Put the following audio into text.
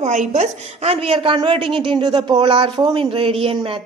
Y bus, and we are converting it into the polar form in radian.